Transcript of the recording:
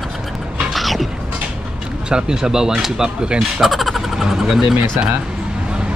Sarap yung sabaw, once you pop, you can't stop. Maganda yung mesa, ha?